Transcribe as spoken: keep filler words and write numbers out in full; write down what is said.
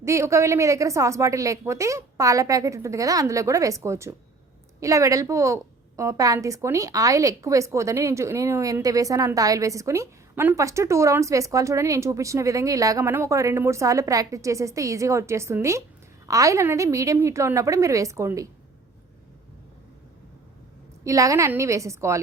దీ ఒకవేళ మీ దగ్గర సాస్ బాటిల్ లేకపోతే పాల ప్యాకెట్ ఉంటుంది కదా, అందులో కూడా వేసుకోవచ్చు. ఇలా వెడల్పు ప్యాన్ తీసుకొని ఆయిల్ ఎక్కువ వేసుకోవద్దని, నేను నేను ఎంత వేసానో అంత ఆయిల్ వేసేసుకొని మనం first two rounds వేసుకోవాలి. చూడండి, నేను చూపించిన విధంగా ఇలాగ మనం ఒక రెండు మూడు సార్లు ప్రాక్టీస్ చేసేస్తే ఈజీగా వచ్చేస్తుంది. ఆయిల్ అనేది మీడియం హీట్లో ఉన్నప్పుడు మీరు వేసుకోండి. ఇలాగనే అన్నీ వేసేసుకోవాలి.